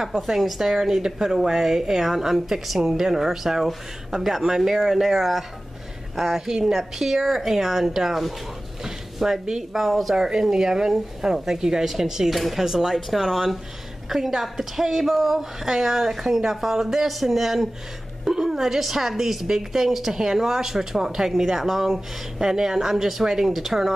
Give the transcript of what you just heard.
Couple things there I need to put away, and I'm fixing dinner. So I've got my marinara heating up here, and my beet balls are in the oven. I don't think you guys can see them because the light's not on. Cleaned off the table, and I cleaned off all of this, and then I just have these big things to hand wash, which won't take me that long. And then I'm just waiting to turn on.